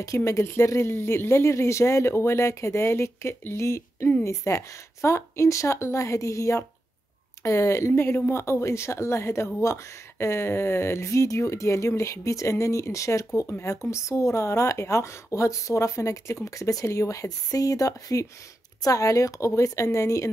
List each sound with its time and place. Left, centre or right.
0.0 s speech: left